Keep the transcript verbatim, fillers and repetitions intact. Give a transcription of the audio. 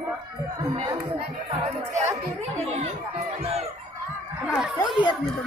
Kenapa dia gitu?